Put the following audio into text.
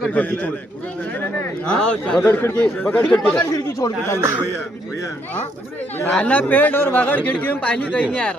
बगड़ खिड़की, बगड़ खिड़की। खिड़की छोड़ के चालू। भाना पेड़ और बगड़ खिड़की में पानी कहीं नहीं आ रहा।